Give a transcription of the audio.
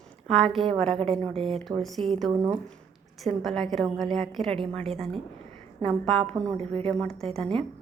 ಹಾಗೆ ಹೊರಗಡೆ ನೋಡಿ ತುಳಸಿ ಇದೂ ಸಿಂಪಲ್ಲಾಗಿ ರಂಗೋಲಿ ಹಾಕಿ ರೆಡಿ ಮಾಡಿದ್ದಾನೆ. ನಮ್ಮ ಪಾಪು ನೋಡಿ ವೀಡಿಯೋ ಮಾಡ್ತಾ ಇದ್ದಾನೆ.